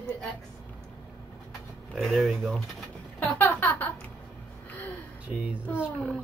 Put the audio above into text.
Hit X. Alright, there you go. Jesus Christ.